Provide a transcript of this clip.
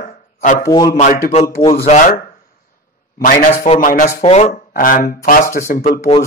Our pole, multiple poles are -4, -4, and first simple poles.